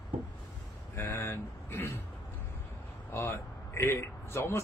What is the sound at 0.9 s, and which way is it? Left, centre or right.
A man's voice, left.